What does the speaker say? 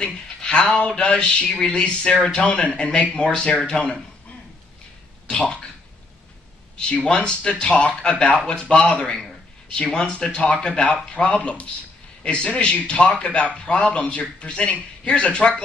How does she release serotonin and make more serotonin? Talk. She wants to talk about what's bothering her. She wants to talk about problems. As soon as you talk about problems, you're presenting, here's a truckload.